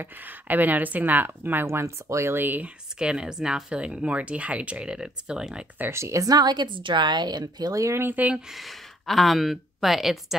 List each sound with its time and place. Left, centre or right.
0.0 s speech: right
3.0 s speech: centre
5.9 s a woman's voice: right
6.2 s a woman's voice: right
7.8 s a woman's voice: right
8.1 s speech: right
8.5 s speech: centre